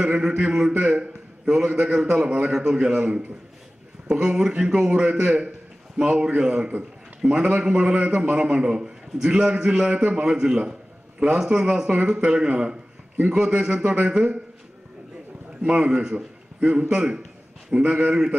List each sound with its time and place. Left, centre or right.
0.4 s a man's voice: centre
15.6 s a man's voice: right
16.5 s a man's voice: right